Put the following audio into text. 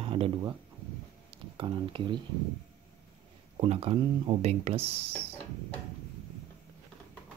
Ada dua, kanan kiri. Gunakan obeng plus.